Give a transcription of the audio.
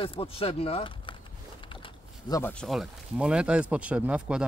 Jest potrzebna. Zobacz, Olek, moneta jest potrzebna, wkładamy.